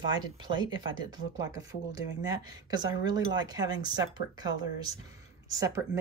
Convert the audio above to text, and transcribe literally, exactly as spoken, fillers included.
Divided plate if I didn't look like a fool doing that, because I really like having separate colors, separate